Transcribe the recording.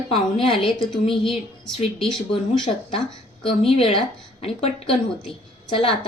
पाहुणे आले तर तुम्ही ही स्वीट डिश बनवू शकता, कमी वेळात आणि पटकन होते. चला आता.